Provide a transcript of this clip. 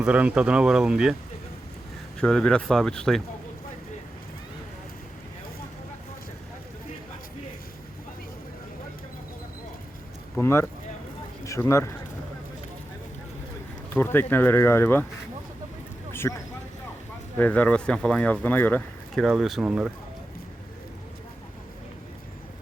Manzaranın tadına varalım diye. Şöyle biraz sabit tutayım. Bunlar, şunlar tur tekneleri galiba. Küçük rezervasyon falan yazdığına göre kiralıyorsun onları.